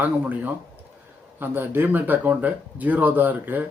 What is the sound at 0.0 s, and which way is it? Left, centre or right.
Speech, right.